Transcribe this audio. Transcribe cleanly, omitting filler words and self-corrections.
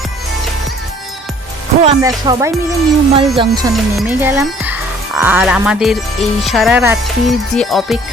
তো আমরা সবাই মিলে নিউ মাল জংশনে নেমে গেলাম। আর আমাদের এই সারা রাত্রির যে অপেক্ষা।